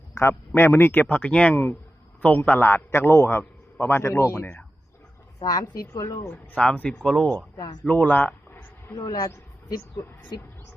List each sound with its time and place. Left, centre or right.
0.1 s a man's voice: left
5.4 s a woman's voice: left
6.2 s speech: centre
7.5 s a man's voice: left
7.9 s a sound: left
10.0 s a man's voice: left